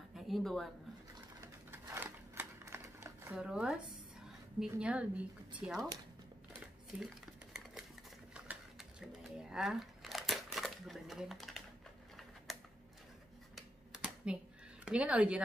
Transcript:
Nah, ini berwarna. Terus mie-nya lebih kecil sih. Coba ya, gue bandingin. Nih, ini kan original.